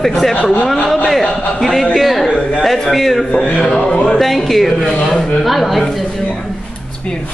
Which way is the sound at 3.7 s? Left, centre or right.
Left.